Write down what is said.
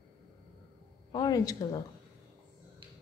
Orange color.